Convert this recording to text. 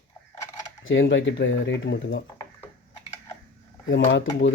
Chain packet rate மட்டும்தான். இதை மாற்றும் போது.